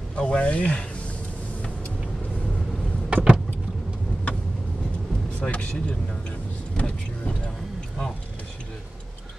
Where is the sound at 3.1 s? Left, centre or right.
Right.